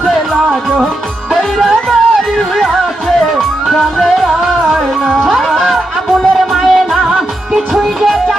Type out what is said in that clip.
লাজ বৈরা বাড়ি আছে চলে আয়না। সরকার আবুলের মায়না কিছুই যে।